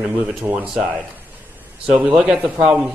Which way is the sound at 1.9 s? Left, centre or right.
Centre.